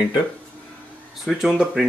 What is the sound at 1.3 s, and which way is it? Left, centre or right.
Speech, centre.